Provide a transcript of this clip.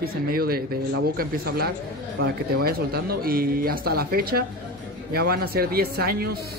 En medio de la boca empieza a hablar para que te vaya soltando. Y hasta la fecha ya van a ser 10 años.